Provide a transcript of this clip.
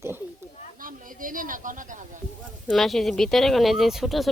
মাসি যে ভিতরে কোনে যে ছোট।